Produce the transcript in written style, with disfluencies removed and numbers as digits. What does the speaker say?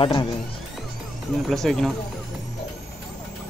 காட்டுறேன். இன்னும் ப்ளஸ் வைக்கணும்.